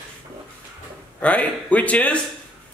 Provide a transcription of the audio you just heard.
Right? Which is